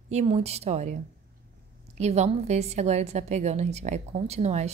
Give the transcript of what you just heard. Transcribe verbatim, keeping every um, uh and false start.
E muita história. E vamos ver se agora desapegando a gente vai continuar a